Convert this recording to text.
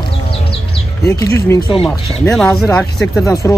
200 000 сом акча. Мен азыр архитектордон сурап.